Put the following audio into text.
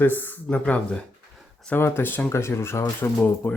To jest naprawdę. Cała ta ścianka się ruszała, trzeba było.